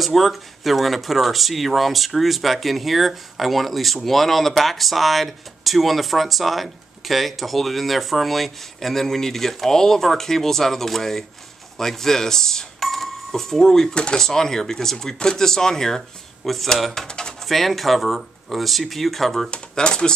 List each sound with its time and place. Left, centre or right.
0.0 s speech: centre
19.5 s speech: centre